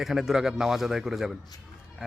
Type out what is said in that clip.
এখানে দুরাকাত নামাজ আদায় করে যাবেন।